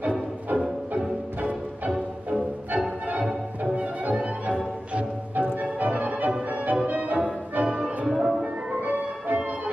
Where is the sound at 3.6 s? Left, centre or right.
Right.